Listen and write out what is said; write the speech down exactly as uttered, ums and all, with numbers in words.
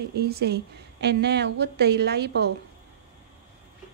Easy. And now with the label.